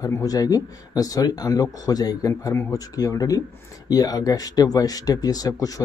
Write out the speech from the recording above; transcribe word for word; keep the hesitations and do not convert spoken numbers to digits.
हो जाएगी, sorry unlock हो जाएगी, कंफर्म हो चुकी है ऑलरेडी। ये आगे step by step ये सब कुछ।